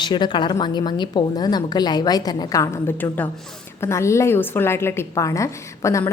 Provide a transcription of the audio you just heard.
Colour മങ്ങി മങ്ങി പോകുന്നത് നമുക്ക് ലൈവായി തന്നെ കാണാൻ പറ്റും കേട്ടോ. അപ്പോൾ നല്ല യൂസ്ഫുള്ളായിട്ടുള്ള ടിപ്പാണ്. അപ്പോൾ നമ്മുടെ